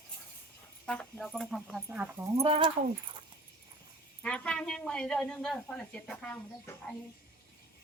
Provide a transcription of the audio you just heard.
ไปเราก็ไปทำความสะอาดของเรา หาข้างแห้งมาให้เด้อนึงเด้อเพราะละเจ็ดตะข้างมาเด้อข้างแห้ง